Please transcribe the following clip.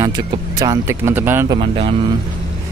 Cukup cantik teman-teman, pemandangan.